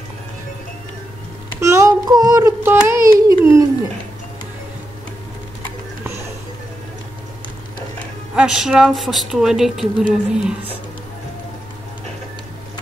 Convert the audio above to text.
Nu kur tu eini? Aš Ralfas tau reikia griuvės.